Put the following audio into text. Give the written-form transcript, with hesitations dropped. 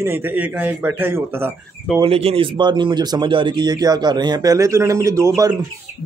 नहीं थे, एक ना एक बैठा ही होता था। तो लेकिन इस बार नहीं मुझे समझ आ रही कि ये क्या कर रहे हैं। पहले तो इन्होंने मुझे दो बार।